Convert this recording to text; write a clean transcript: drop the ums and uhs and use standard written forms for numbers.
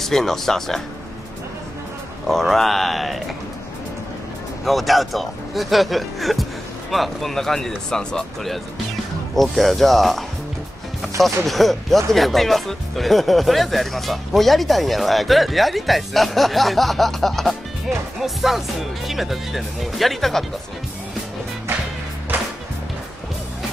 スピンのスタンスね。 Alright. No doubt. まあこんな感じです、スタンスはとりあえず。 OK、じゃあ早速やってみるか。やってみます。とりあえずやりますわ。もうやりたいんやろ、早く。とりあえずやりたいっすね。もうスタンス決めた時点でもうやりたかったっすもん。